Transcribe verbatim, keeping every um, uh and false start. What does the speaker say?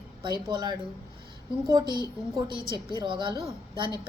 బైపోలాడు, ఇంకోటి ఇంకోటి చెప్పి రోగాలు దాన్ని.